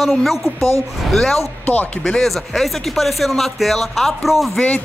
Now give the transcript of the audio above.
O meu cupom LEOTOK, beleza? É esse aqui aparecendo na tela. Aproveita.